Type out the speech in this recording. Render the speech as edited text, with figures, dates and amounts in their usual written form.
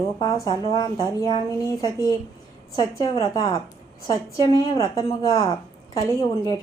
రూప సర్వాంతర్యామిని సతి సత్యవ్రత సత్యమే వ్రతముగా కలిగి.